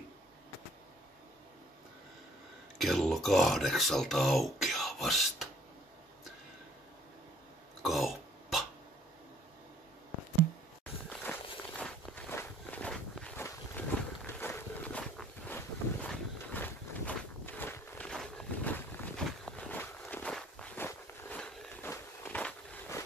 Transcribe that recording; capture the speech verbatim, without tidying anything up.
Kello kahdeksalta aukeaa vasta kauppa.